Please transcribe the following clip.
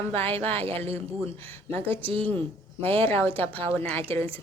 ไว้ว่าอย่าลืมบุญ มันก็จริง แม้เราจะภาวนาเจริญส